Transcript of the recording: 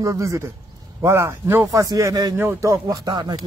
Nga visité. Voilà, ñëw fas yéene ñëw toog waxtaan ak.